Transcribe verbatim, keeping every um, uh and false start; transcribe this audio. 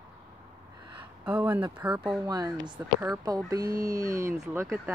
Oh, and the purple ones, the purple beans. Look at that.